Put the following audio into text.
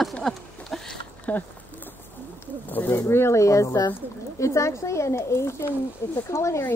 But it really is it's actually an Asian, it's a culinary